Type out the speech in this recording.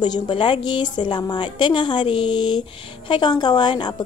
Berjumpa lagi, selamat tengah hari. Hai kawan-kawan, apa